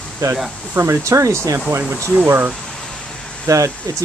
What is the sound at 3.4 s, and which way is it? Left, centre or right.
Speech, right.